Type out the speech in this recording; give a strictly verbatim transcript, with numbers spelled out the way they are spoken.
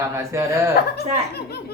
ามลายเสื้อเด้อ ใช่